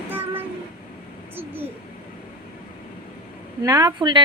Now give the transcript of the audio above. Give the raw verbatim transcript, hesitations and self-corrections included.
না, ফুলটা।